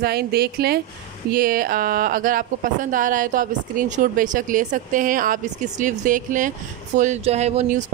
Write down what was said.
Design देख लें। ये अगर आपको पसंद आ रहा है तो आप स्क्रीनशॉट बेशक ले सकते हैं। आप इसकी स्लीव्स देख लें, फुल जो है वो न्यूज़।